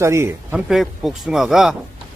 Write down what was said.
짜리 한 팩 복숭아가.